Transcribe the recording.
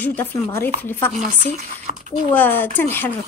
موجودة في المغرب في les pharmacies، وتنحركو.